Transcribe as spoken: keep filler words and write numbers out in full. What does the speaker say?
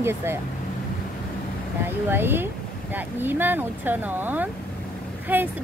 생겼어요. 자, 이 아이. 자, 이만 오천 원. 카이스.